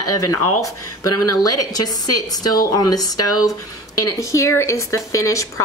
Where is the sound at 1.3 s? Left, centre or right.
Left.